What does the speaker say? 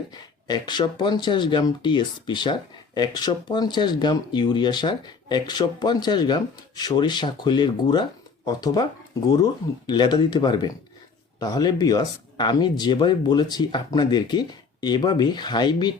150 গ্রাম TSP সার, 150 গ্রাম urea সার, 150 গ্রাম সরিষা খৈলের গুঁড়া অথবা গরুর লেদা দিতে পারবেন। তাহলে ভিউয়ার্স, আমি যেভাবে বলেছি আপনাদেরকে, এভাবে হাইব্রিড।